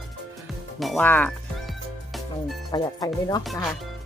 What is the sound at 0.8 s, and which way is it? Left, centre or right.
Speech, centre.